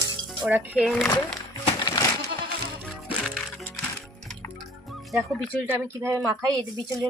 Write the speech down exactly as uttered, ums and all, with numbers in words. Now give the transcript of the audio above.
ওরা খেয়ে নেবে। দেখো বিচুলিটা আমি কিভাবে মাখাই। এই বিচুলির।